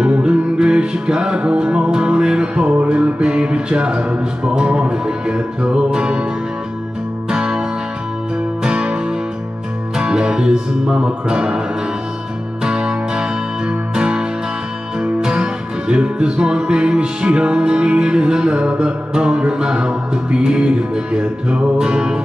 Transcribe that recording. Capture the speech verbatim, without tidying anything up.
Golden gray Chicago morning, a poor little baby child is born in the ghetto. Let his mama cries, 'cause if there's one thing she don't need is another hungry mouth to feed in the ghetto.